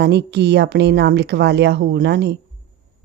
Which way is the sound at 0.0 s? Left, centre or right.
Right.